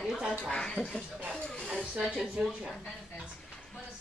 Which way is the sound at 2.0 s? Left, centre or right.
Centre.